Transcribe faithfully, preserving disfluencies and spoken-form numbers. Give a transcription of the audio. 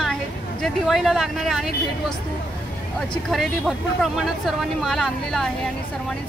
आहेत, जे दिवाळीला लागणाऱ्या अनेक भेटवस्तू ची खरेदी भरपूर प्रमाणात सर्वांनी माल आणलेला आहे आणि सर्वांनी.